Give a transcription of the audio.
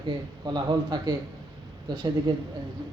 কোলাহল থাকে, তো সেদিকে।